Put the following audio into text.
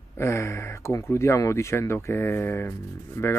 Concludiamo dicendo che verrà